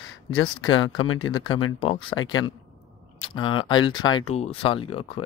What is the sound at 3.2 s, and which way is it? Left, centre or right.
Speech, centre.